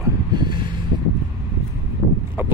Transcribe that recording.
I